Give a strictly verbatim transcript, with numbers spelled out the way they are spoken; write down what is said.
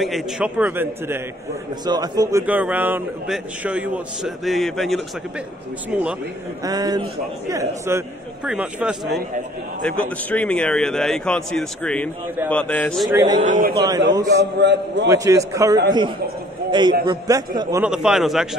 A chopper event today, so I thought we'd go around a bit, show you what the venue looks like, a bit smaller, and yeah, so pretty much first of all, they've got the streaming area there. You can't see the screen, but they're streaming the finals, which is currently a Rebecca, well, not the finals actually.